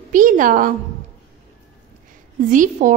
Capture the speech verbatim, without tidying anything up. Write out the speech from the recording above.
Pila. Z for